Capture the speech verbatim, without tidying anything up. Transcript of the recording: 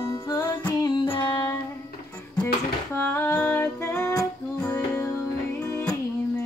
Looking back, there's a fire that will remain.